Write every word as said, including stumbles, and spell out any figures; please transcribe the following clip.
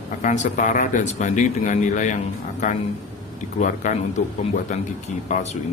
Akan setara dan sebanding dengan nilai yang akan dikeluarkan untuk pembuatan gigi palsu ini.